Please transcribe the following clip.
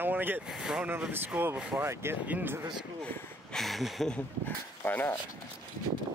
I want to get thrown out of the school before I get into the school. Why not?